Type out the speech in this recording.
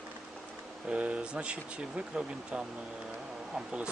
Значить, викрав він там ампули.